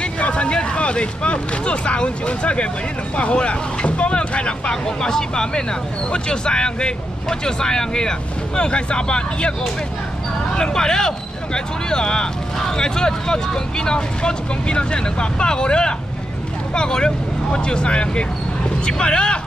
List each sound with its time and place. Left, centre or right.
0.0 s speech: left
10.5 s speech: centre